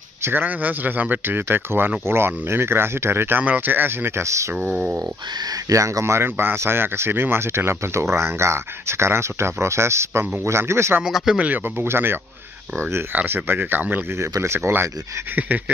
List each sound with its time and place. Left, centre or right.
0.2 s speech: right
4.2 s speech: right
4.9 s speech: right
11.0 s speech: centre
11.3 s pant: right
11.6 s speech: right
14.4 s speech: right
15.3 s pant: right